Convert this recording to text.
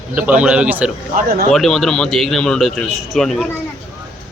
అంటే 13.50కి ఇస్తారు. క్వాలిటీ మాత్రం మంచి ఏక నెంబర్ ఉంటుంది ఫ్రెండ్స్. చూడండి మీరు.